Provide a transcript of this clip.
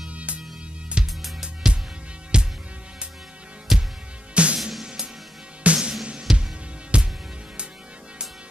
(no speech)